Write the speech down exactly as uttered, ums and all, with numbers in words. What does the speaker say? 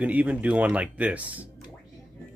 Can even do one like this.